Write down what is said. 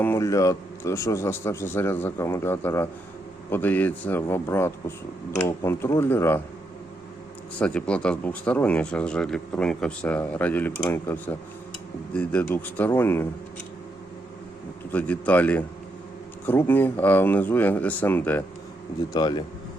Акумулятор, що залишився заряд з акумулятора, подається в обратку до контроллера. Кстати, плата двухсторонняя, сейчас же электроника вся, радиоэлектроника вся йде двухсторонняя. Тут деталі крупні, а внизу SMD деталі.